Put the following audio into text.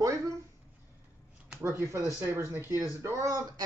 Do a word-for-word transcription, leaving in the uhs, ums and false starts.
Koivu. Rookie for the Sabres, Nikita Zadorov.